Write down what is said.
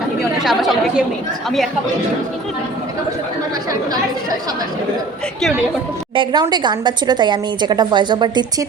আমার সঙ্গে কেউ নেই, আমি একা বসে, কেউ নেই আমার। ব্যাকগ্রাউন্ডে গান বাজছিল, তাই আমি এই জায়গাটা ভয়েস ওভার দিচ্ছি।